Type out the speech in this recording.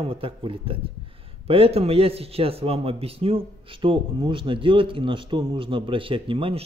Вот так вылетать. Поэтому я сейчас вам объясню, что нужно делать и на что нужно обращать внимание.